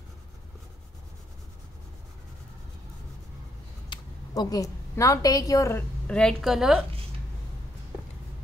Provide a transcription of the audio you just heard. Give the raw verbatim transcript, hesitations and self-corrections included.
Okay, now take your red color.